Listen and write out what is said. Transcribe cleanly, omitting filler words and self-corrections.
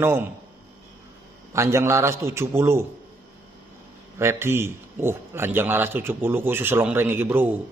Panjang laras 70. Ready. Panjang laras 70 khusus long ring iki, bro.